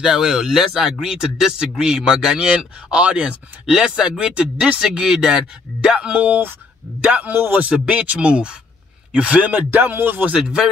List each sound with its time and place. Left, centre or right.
0.0 s speech: centre
7.1 s music: right
7.8 s speech: right
9.5 s music: right
10.4 s speech: centre